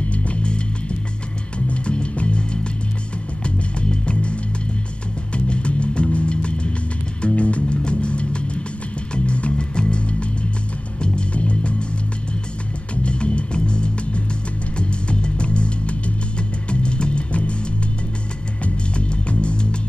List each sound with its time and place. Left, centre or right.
0.1 s music: left
1.7 s music: left
12.9 s music: left
18.9 s music: left